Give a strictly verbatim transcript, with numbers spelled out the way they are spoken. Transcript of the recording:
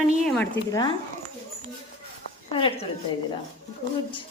ನೀವೇ ಮಾಡ್ತಿದ್ದೀರಾ? ಕ್ಯಾರೆಟ್ ತುರಿತಾ ಇದ್ದೀರಾ? ಗುಡ್.